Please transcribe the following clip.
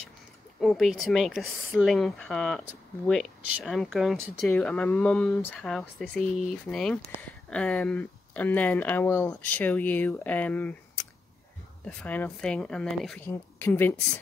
Will be to make the sling part, which I'm going to do at my mum's house this evening, and then I will show you the final thing, and then if we can convince